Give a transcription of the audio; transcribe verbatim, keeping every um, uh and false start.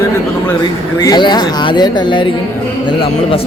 നമ്മൾ അല്ല, ആദ്യമായിട്ടല്ലായിരിക്കും. എന്നാലും നമ്മൾ ഫസ്റ്റ്.